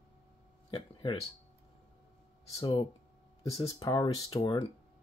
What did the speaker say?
Yep, here it is. So this is power restored.